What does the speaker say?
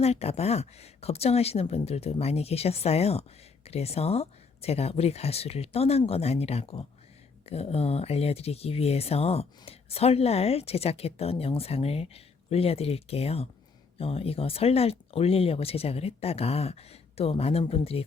떠날까봐 걱정하시는 분들도 많이 계셨어요. 그래서 제가 우리 가수를 떠난 건 아니라고 알려드리기 위해서 설날 제작했던 영상을 올려드릴게요. 이거 설날 올리려고 제작을 했다가 또 많은 분들이